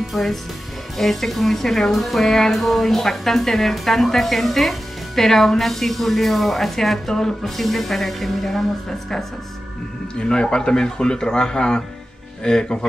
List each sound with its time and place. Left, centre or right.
0.1 s speech: centre
10.1 s speech: centre